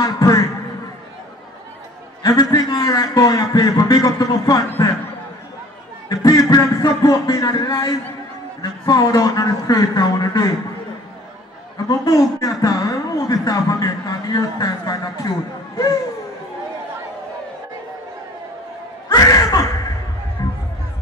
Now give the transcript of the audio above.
Pray. Everything alright, boy, people. Big up to my fans them. The people them support me in the life and them forward out on the street I wanna do it. I'm gonna move me at all. I'm gonna move this off of me because my hairstyle kinda cute. Rhythm!